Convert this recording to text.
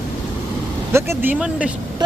ഇതൊക്കെ ധീമണ്ട്.